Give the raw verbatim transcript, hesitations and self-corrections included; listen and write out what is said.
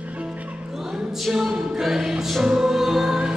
Con trông cậy Chúa.